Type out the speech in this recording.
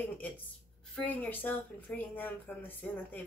It's freeing yourself and freeing them from the sin that they've